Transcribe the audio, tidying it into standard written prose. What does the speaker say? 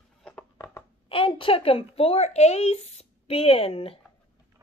And took 'em for a spin.